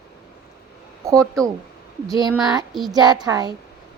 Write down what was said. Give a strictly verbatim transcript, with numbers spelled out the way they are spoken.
ખોટું, જેમાં ઈજા થાય.